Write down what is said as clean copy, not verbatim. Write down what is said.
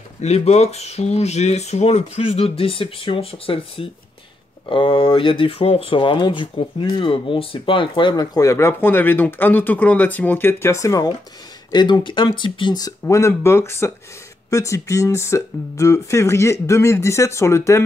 Les box où j'ai souvent le plus de déceptions sur celle-ci. Il y a des fois, on reçoit vraiment du contenu, bon, c'est pas incroyable, incroyable. Après, on avait donc un autocollant de la Team Rocket qui est assez marrant. Et donc, un petit pins One Up Box, petit pins de février 2017 sur le thème.